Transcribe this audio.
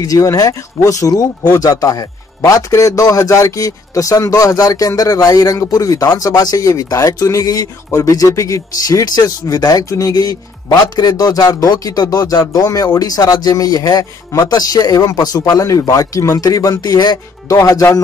जीवन है वो शुरू हो जाता है। बात करें 2000 की, तो सन 2000 के अंदर रायरंगपुर विधानसभा से ये विधायक चुनी गई और बीजेपी की सीट से विधायक चुनी गई। बात करें 2002 की, तो 2002 में ओडिशा राज्य में यह मत्स्य एवं पशुपालन विभाग की मंत्री बनती है। 2009।